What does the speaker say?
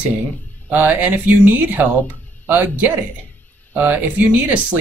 And if you need help, get it. If you need a sleep